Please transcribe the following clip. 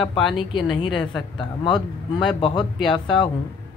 पानी के नहीं रह सकता। मैं बहुत प्यासा हूँ।